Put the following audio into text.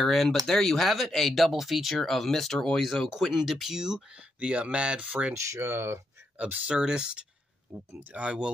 In. But there you have it, a double feature of Mr. Oizo, Quentin Dupieux, the mad French absurdist. I will.